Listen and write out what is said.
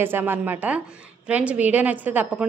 చేసామన్నమాట. Friends, video నచ్చితే తప్పకుండా.